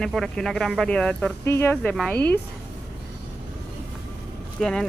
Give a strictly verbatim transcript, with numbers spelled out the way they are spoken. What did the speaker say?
Tienen por aquí una gran variedad de tortillas de maíz. Tienen